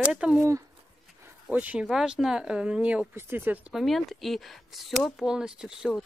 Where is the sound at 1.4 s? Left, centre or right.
Centre.